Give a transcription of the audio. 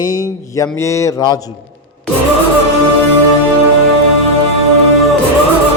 MA Raju.